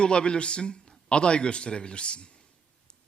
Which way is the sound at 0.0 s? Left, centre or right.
Left.